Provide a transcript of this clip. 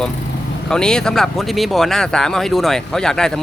คราวนี้สำหรับคนที่มีบ่อหน้าสามเอาให้ดูหน่อยเขาอยากได้